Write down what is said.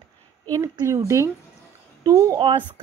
Including two Oscar.